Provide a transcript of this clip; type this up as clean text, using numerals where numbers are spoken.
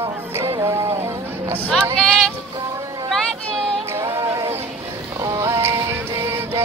Okay. Ready?